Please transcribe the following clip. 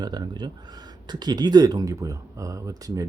중요하다는 거죠. 특히 리더의 동기부여, 그 팀의.